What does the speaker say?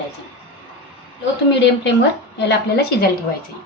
Low to medium फ्लेमवर याला आपल्याला शिजायला ठेवायचं आहे.